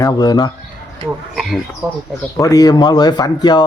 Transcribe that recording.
เบอร์เนาะ คนก็จะ พอดีหมอรวยฝันเกี่ยว